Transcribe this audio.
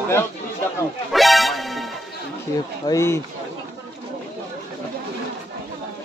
Khe phai.